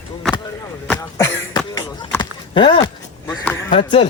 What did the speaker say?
हा हा, चल.